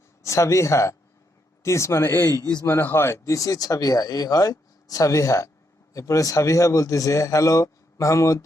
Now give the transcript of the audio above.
Sabiha, this মানে এই, is মানে হয়, this is Sabiha, এই হয় সাবিহা। এরপরে সাবিহা বলতেছে, হ্যালো মাহমুদ।